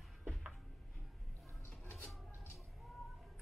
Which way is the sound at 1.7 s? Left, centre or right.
Left.